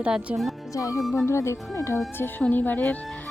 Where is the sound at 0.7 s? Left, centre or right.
Left.